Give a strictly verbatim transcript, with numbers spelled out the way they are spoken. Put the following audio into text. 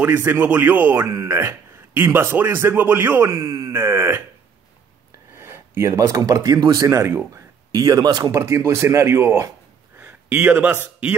De Nuevo León. Invasores de Nuevo León. Y además compartiendo escenario. Y además compartiendo escenario. Y además, y